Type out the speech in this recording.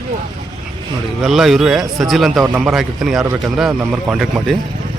ನೋಡಿ, ಇವೆಲ್ಲ ಇರುವೆ. ಸಜಿಲ್ ಅಂತ ಅವ್ರ ನಂಬರ್ ಹಾಕಿರ್ತೀನಿ, ಯಾರು ಬೇಕಂದ್ರೆ ನಂಬರ್ ಕಾಂಟ್ಯಾಕ್ಟ್ ಮಾಡಿ.